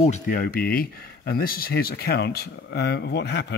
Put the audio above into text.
Awarded the OBE, and this is his account of what happened.